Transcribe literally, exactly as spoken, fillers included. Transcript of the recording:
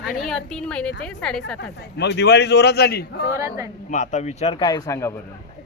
आणि अ, तीन महिन्याचे साडेसात हजार. मग दिवाळी जोरात झाली? जोरात झाली. मग आता विचार काय आहे सांगा बरं.